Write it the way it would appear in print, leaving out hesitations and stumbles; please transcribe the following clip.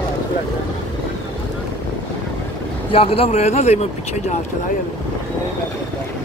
یکدم رہے نا تے میں پچھے جا چلا گیا۔